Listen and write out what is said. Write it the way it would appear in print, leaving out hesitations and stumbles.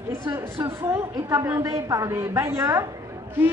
Et ce fonds est abondé par les bailleurs qui